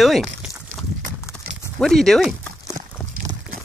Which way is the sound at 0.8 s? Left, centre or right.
Centre.